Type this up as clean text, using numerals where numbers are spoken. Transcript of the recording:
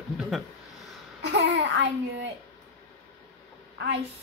I knew it. I